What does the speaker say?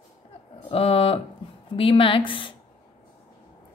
V max.